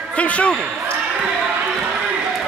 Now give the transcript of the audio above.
Keep shooting.